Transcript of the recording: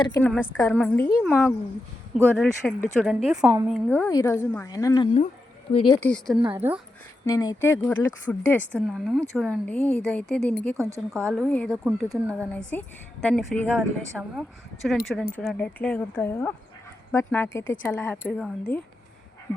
అందరికీ నమస్కారం అండి. మా గొర్రెల షెడ్ చూడండి, ఫార్మింగ్. ఈరోజు మా ఆయన నన్ను వీడియో తీస్తున్నారు. నేనైతే గొర్రెలకు ఫుడ్ వేస్తున్నాను చూడండి. ఇదైతే దీనికి కొంచెం కాలు ఏదో కుంటుతున్నది అనేసి దాన్ని ఫ్రీగా వదిలేసాము. చూడండి చూడండి చూడండి ఎట్లా ఎగురుతాయో. బట్ నాకైతే చాలా హ్యాపీగా ఉంది.